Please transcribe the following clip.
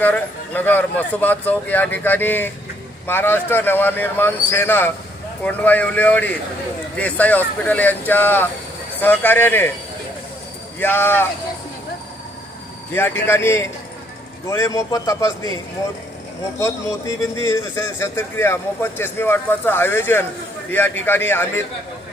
नगर मसोबा चौक या ठिकाणी महाराष्ट्र नवनिर्माण सेना कोंढवा येवलेवाडी देसाई हॉस्पिटल यांच्या सहकार्याने या या ठिकाणी डोळे मोफत तपासणी, मोफत मोतीबिंदी शस्त्रक्रिया, मोफत चष्मे वाटपाचं आयोजन या ठिकाणी अमित.